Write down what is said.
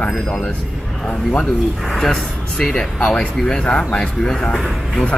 $500. We want to just say that our experience, my experience, no such.